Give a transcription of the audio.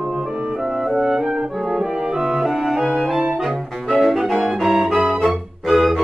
(no speech)